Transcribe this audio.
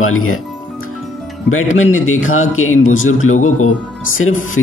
वाली है। बैटमैन ने देखा कि इन बुजुर्ग लोगों को सिर्फ।